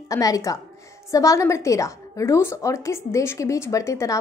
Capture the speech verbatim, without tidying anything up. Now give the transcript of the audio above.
America. सवाल number तेरह, रूस और किस देश के बीच बढ़ते तनाव।